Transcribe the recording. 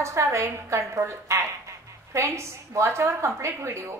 Maharashtra Rent Control Act. Friends, watch our complete video.